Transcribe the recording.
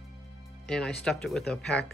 And I stuffed it with a pack